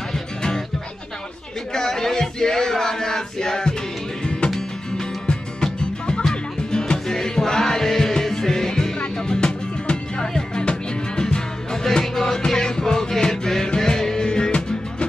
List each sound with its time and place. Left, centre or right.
0.1 s music: centre
1.7 s male singing: left
5.6 s music: left
9.4 s music: left
11.8 s music: centre